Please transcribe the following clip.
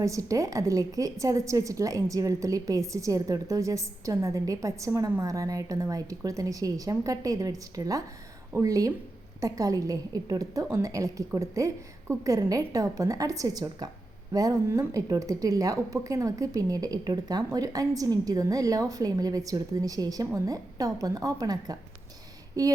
ഒഴിച്ചിട്ട് അതിലേക്ക് ചതച്ച് വെച്ചിട്ടുള്ള ഇഞ്ചി വെളുത്തുള്ളി പേസ്റ്റ് ചേർത്ത് കൊടുത്തു. ജസ്റ്റ് ഒന്ന് അതിന്റെ പച്ചമണം മാറാനായിട്ടൊന്ന് വഴറ്റി കൊടുത്തതിന് ശേഷം കട്ട് ചെയ്ത് വെച്ചിട്ടുള്ള ഉള്ളിയും തക്കാളിയില്ലേ ഇട്ടുകൊടുത്ത് ഒന്ന് ഇളക്കി കൊടുത്ത് കുക്കറിന്റെ ടോപ്പൊന്ന് അടച്ചു വെച്ച് കൊടുക്കാം. വേറെ ഒന്നും ഇട്ട് കൊടുത്തിട്ടില്ല. ഉപ്പൊക്കെ നമുക്ക് പിന്നീട് ഇട്ട് കൊടുക്കാം. ഒരു 5 മിനിറ്റ് ഇതൊന്ന് ലോ ഫ്ലെയിമിൽ വെച്ച് കൊടുത്തതിന് ശേഷം ഒന്ന് ടോപ്പൊന്ന് ഓപ്പൺ ആക്കാം. ഈ